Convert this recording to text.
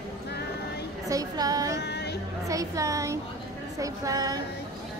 Safe flight. Safe flight. Safe flight.